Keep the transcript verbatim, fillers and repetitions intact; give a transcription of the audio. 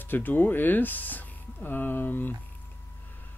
To do is um,